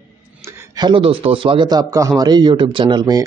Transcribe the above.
Hello दोस्तों, स्वागत है आपका हमारे यूट्यूब चैनल में।